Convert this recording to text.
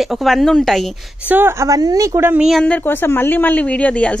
ఒక 100 ఉంటాయి. సో అవన్నీ కూడా మీ అందరి కోసం మళ్ళీ మళ్ళీ వీడియో తీయాల్సి.